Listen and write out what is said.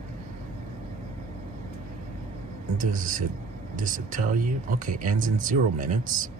Does it tell you? Okay, ends in 0 minutes.